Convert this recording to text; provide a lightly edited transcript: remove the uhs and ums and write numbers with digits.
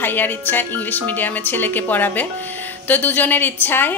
ভাইয়ার ইচ্ছা ইংলিশ মিডিয়ামে ছেলেকে পড়াবে। তো দুজনের ইচ্ছায়।